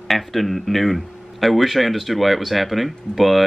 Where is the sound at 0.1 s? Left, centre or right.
Centre.